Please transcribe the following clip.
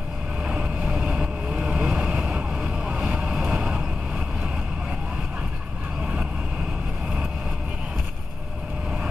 (no speech)